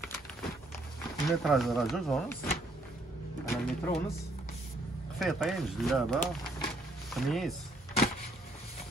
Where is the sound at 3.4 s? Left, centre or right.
Centre.